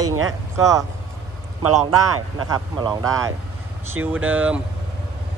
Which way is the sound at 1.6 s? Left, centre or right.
Right.